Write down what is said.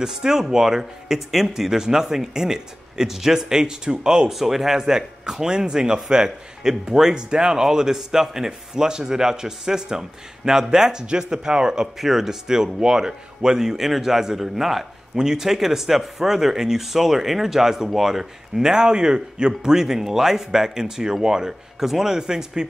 Distilled water, it's empty. There's nothing in it. It's just H2O, so it has that cleansing effect. It breaks down all of this stuff and it flushes it out your system. Now that's just the power of pure distilled water, whether you energize it or not. When you take it a step further and you solar energize the water, now you're breathing life back into your water. Because one of the things people